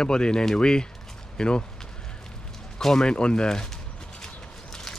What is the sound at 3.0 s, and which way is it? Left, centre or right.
Speech, left.